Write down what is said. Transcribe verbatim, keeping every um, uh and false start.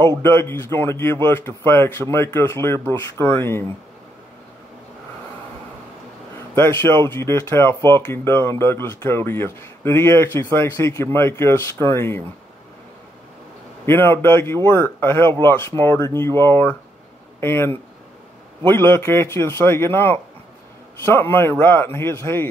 Old Dougie's gonna give us the facts and make us liberals scream. That shows you just how fucking dumb Douglas Cody is. That he actually thinks he can make us scream. You know, Dougie, we're a hell of a lot smarter than you are. And we look at you and say, you know, something ain't right in his head.